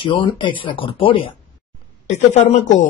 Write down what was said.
Extracorpórea. Este fármaco